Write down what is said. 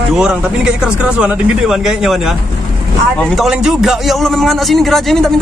Dua orang, tapi ini kayaknya keras-keras Wan, ada yang gede Wan kayaknya Wan ya. Oh, minta oleng juga. Ya Allah, memang anak sini geraja minta-minta.